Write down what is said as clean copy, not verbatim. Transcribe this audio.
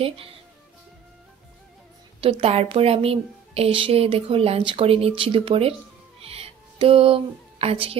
তো তারপর আমি এসে দেখো লাঞ্চ করে নিচ্ছি দুপুরের। তো আজকে।